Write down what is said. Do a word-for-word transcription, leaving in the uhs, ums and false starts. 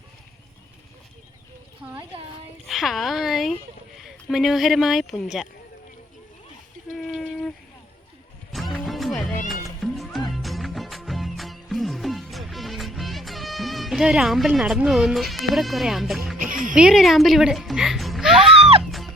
Hi, മനോഹരമായ പുഞ്ച. ഉം. ഓ, അതായിരുന്നു. ഇതൊരു ആമ്പൽ നടന്നു പോകുന്നു. ഇവിടെ കുറെ ആമ്പൽ, വേറൊരു ആമ്പൽ ഇവിടെ.